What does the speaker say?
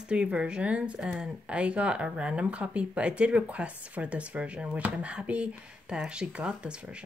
Three versions, and I got a random copy, but I did request for this version, which I'm happy that I actually got this version.